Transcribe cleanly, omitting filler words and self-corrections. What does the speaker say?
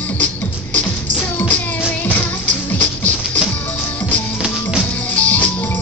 So very hard to reach.